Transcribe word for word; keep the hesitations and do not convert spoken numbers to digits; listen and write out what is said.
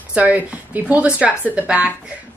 So if you pull the straps at the back,